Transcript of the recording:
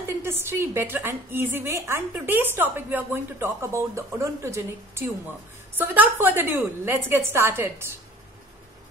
Dentistry better and easy way, and today's topic we are going to talk about the odontogenic tumor. So without further ado, let's get started.